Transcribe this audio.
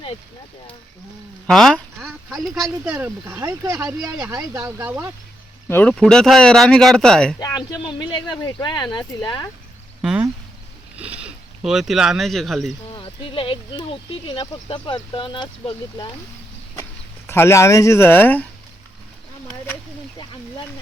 नाहीत ना त्या. हा. हा, खाली खाली तर हाय काय हरियाळी हाय गावात. एवढं पुढ्यात आहे, राणी काढताय. त्या आमच्या मम्मीला एकदा भेटवाय ना तिला. हं? होय, तिला आणायची खाली. हा, तिला एक नव्हती, तिनं फक्त परतनच बघितला. खाली आणायचीच आहे. म्हणते आणला.